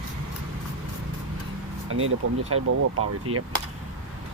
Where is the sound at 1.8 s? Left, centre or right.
Right.